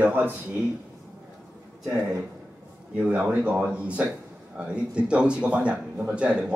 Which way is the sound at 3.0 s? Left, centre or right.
Centre.